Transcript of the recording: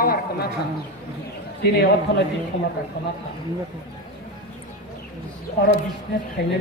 Power kwmakha, chini orthonoitik khomota kwmakha. Oro business khainani.